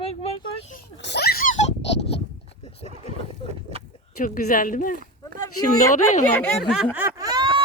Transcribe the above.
Bak bak bak. Çok güzel değil mi? Şimdi oraya mı?